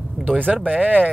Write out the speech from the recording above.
Dois airbags.